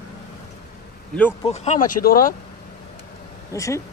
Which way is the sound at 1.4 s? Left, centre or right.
Centre.